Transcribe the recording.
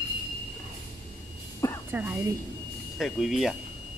再来一粒。这几味啊？